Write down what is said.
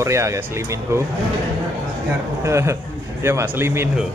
Korea guys, Lee Min Ho. Ya Mas, Lee Min Ho.